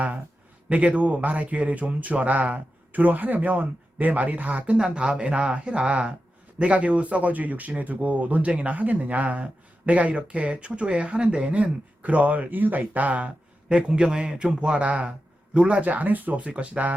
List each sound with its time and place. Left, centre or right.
0.7 s speech: right
4.8 s speech: right
13.7 s speech: right
15.8 s speech: right
16.4 s speech: right